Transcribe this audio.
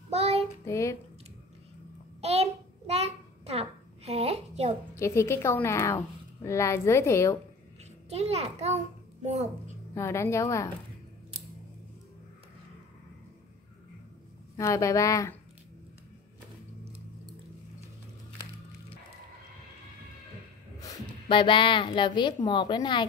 Bơi. Tiếp. Em đang tập thể dục. Vậy thì cái câu nào là giới thiệu? Chính là câu 1. Rồi đánh dấu vào. Rồi bài 3. Bài 3 là viết 1 đến 2.